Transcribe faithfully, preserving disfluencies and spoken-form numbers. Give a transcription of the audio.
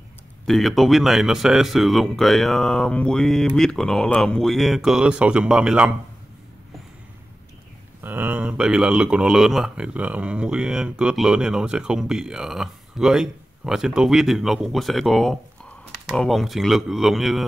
Thì cái tô vít này nó sẽ sử dụng cái uh, mũi vít của nó là mũi cỡ sáu chấm ba mươi lăm. À, tại vì là lực của nó lớn mà, mũi cỡ lớn thì nó sẽ không bị uh, gãy. Và trên tô vít thì nó cũng có sẽ có vòng chỉnh lực giống như.